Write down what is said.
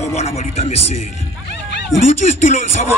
Bona ba duta mesele. O dutše setulong sa.